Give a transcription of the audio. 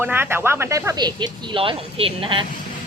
นะคะแต่ว่ามันได้ผ้าเบรก HT 100ของเทนนะคะ